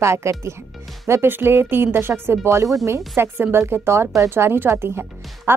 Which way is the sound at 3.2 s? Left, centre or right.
Right.